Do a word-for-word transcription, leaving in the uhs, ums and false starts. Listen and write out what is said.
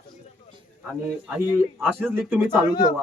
आणि ही अशीच लीग तुम्ही चालू ठेवा.